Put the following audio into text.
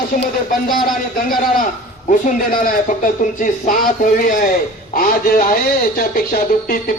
मध्ये बंजारा आणि धनगराला घुसून देणार आहे. फक्त तुमची साथ हवी आहे. आज आहे याच्यापेक्षा दुपटी.